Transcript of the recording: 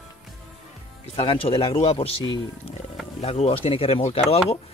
Aquí está el gancho de la grúa por si la grúa os tiene que remolcar o algo.